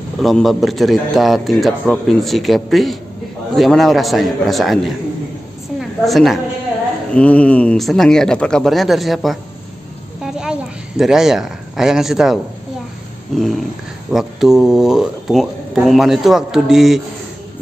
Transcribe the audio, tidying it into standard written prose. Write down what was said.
Lomba bercerita tingkat provinsi Kepri, bagaimana rasanya, perasaannya? Senang. Senang. Senang ya. Dapat kabarnya dari siapa? Dari ayah. Dari ayah. Ayah ngasih tahu. Iya. Waktu pengumuman itu waktu di